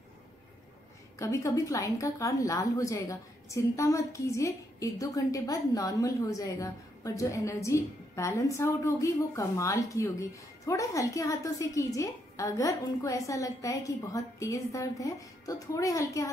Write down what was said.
कभी कभी क्लाइंट का कान लाल हो जाएगा, चिंता मत कीजिए, 1-2 घंटे बाद नॉर्मल हो जाएगा, पर जो energy balance out होगी वो कमाल की होगी। थोड़े हल्के हाथों से कीजिए, अगर उनको ऐसा लगता है कि बहुत तेज दर्द है तो थोड़े हल्के।